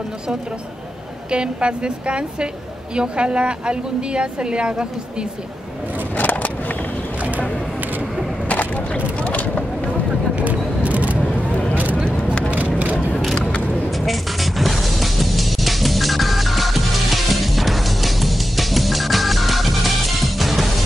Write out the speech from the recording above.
Nosotros. Que en paz descanse y ojalá algún día se le haga justicia.